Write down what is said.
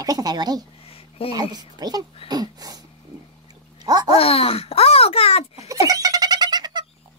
Christmas, everybody. Yeah. Just breathing. Oh, oh God!